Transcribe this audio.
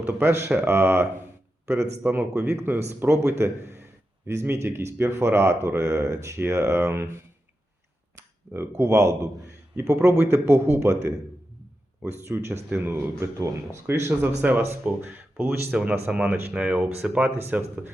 Тобто, перше, перед встановкою вікною спробуйте, візьміть якийсь перфоратор чи кувалду і попробуйте погупати ось цю частину бетону. Скоріше за все, у вас вийде, вона сама починає обсипатися.